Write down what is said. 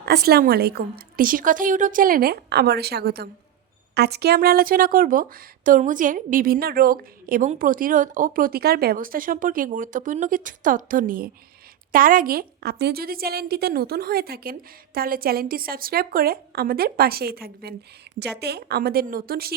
আসসালামু আলাইকুম, কৃষির কথা ইউটিউব চ্যানেলে আবারও স্বাগতম। আজকে আমরা আলোচনা করব তরমুজের বিভিন্ন রোগ এবং প্রতিরোধ ও প্রতিকার ব্যবস্থা সম্পর্কে গুরুত্বপূর্ণ কিছু তথ্য নিয়ে। তার আগে আপনি যদি চ্যানেলটিতে নতুন হয়ে থাকেন তাহলে চ্যানেলটি সাবস্ক্রাইব করে আমাদের পাশেই থাকবেন, যাতে আমাদের নতুন।